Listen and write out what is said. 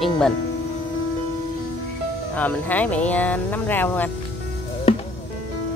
Yên Bình. Rồi mình hái bị nắm rau luôn anh.